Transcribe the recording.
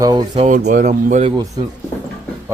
Sağ ol, sağ ol. Bayram mübarek olsun.